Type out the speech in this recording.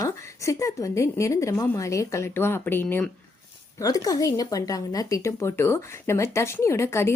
சித்தார்த் வந்து நிரந்தரமா மாலையை கலட்டுவா அப்படின்னு. அதுக்காக என்ன பண்றாங்கன்னா திட்டம் போட்டு நம்ம தர்ஷினியோட கதிர்.